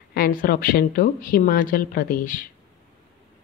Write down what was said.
Answer option 2, Himachal Pradesh.